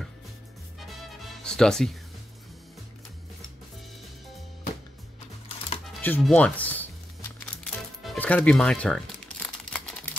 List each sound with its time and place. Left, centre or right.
1.4 s speech: centre
6.0 s crumpling: centre